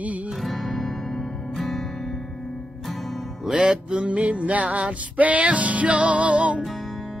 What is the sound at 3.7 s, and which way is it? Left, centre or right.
Music, right.